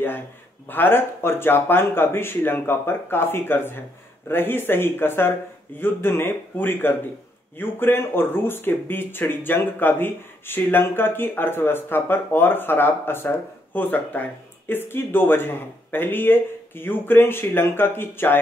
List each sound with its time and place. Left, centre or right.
0.7 s speech: left